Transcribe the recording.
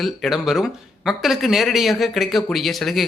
இடம்பெறும். மக்களுக்கு நேரடியாக கிடைக்கக்கூடிய சலுகை.